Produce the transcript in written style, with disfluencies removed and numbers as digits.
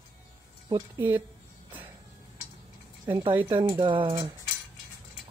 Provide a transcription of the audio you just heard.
Put it and tighten the